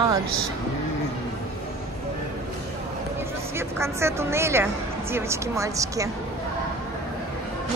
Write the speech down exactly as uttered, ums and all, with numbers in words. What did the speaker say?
Вижу свет в конце туннеля, девочки, мальчики.